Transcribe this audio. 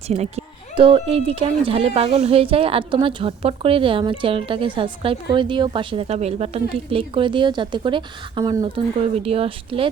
নাকি। তো এইদিকে আমি ঝালে পাগল হয়ে যাই। আর তোমরা ঝটপট করে আমার চ্যানেলটাকে সাবস্ক্রাইব করে দিও, পাশে থাকা বেল বাটনটি ক্লিক করে দিও, যাতে করে আমার নতুন করে ভিডিও আসলে।